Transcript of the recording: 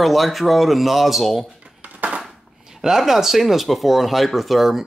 Electrode and nozzle. And I've not seen this before in Hypertherm.